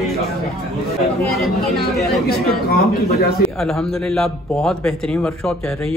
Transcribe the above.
इसके काम की वजह से। अल्हम्दुलिल्लाह बहुत बेहतरीन वर्कशॉप चल रही है।